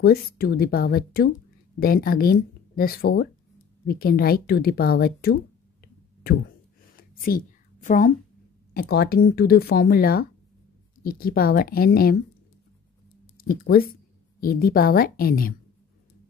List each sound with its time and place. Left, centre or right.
0.0 s speech: left
7.0 s a sound: left
8.9 s speech: left
13.4 s speech: left